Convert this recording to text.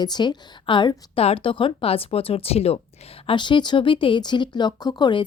আর তার তখন 5 বছর ছিল। আর সেই ছবিতে ঝিলিক লক্ষ্য করে।